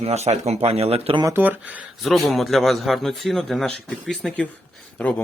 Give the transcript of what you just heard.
Наш сайт компанії "Електромотор". Зробимо для вас гарну ціну, для наших підписників. Робимо.